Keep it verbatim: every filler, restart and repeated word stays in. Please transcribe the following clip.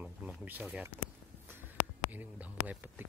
Teman-teman bisa lihat, ini udah mulai petik.